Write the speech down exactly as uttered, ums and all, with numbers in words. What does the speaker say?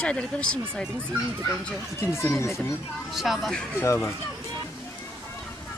Çayları karıştırmasaydınız iyiydi bence. İkinci senin ismin? Şaban. Şaban.